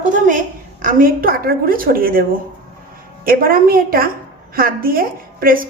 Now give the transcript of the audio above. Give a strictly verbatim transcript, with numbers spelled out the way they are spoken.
প্রথমে আমি একটু আটার গুঁড়ি ছড়িয়ে দেব। এবার আমি এটা হাত দিয়ে প্রেস।